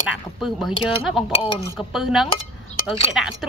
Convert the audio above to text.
ដាក់កំពឹសរបស់យើងណាបងប្អូន។ កំពឹសហ្នឹងគេដាក់។